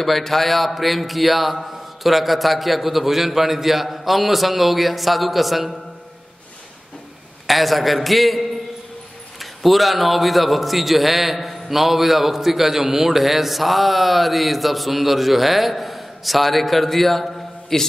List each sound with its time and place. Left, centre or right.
0.0 s a man's voice: centre
7.4 s a man's voice: centre
9.4 s a man's voice: centre